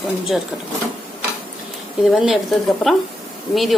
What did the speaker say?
கொஞ்சம் இருக்கட்டும். இது வந்து எடுத்ததுக்கப்புறம் மீதி.